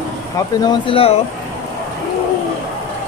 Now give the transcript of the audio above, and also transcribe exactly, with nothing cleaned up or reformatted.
Happy naman sila, oh.